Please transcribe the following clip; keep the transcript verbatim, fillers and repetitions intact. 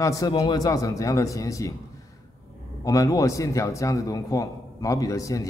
那侧锋会造成怎样的情形？我们如果线条这样子轮廓，毛笔的线条。